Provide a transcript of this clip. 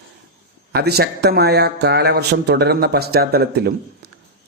അതിശക്തമായ കാലവർഷം തുടരുന്ന പശ്ചാത്തലത്തിലും.